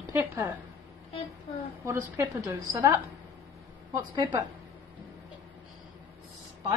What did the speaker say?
Pepper. Pepper. What does Pepper do? Sit up. What's Pepper?